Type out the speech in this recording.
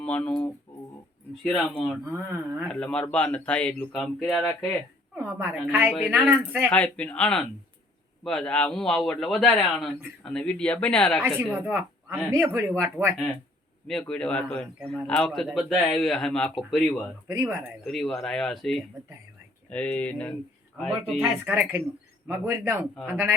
જમવાનું શિરામણ. એટલે મારા બા ને થાય એટલું કામ કર્યા રાખે. હું અમારે અને ખાઈ પીને આનંદ છે. ખાઈ પીને આનંદ. બસ આ હું આવું એટલે વધારે આનંદ અને વિડિયા બન્યા રાખે છે. આશીર્વાદ હો. આમ બે ઘડી વાટ હોય. હે, મેં કોઈ વાત હોય. કે મારે આ વખતે તો બધા આવ્યા એમાં આખો પરિવાર. પરિવાર આવ્યા. પરિવાર આવ્યા છે. કે બધા આવ્યા કે. એ ને અમારે તો થાય છે ખરેખરનું. મગવરી દઉં. આંધણા.